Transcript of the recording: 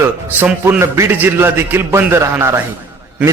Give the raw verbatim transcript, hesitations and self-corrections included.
संपूर्ण बीड जिल्हा देखील बंद राहणार आहे.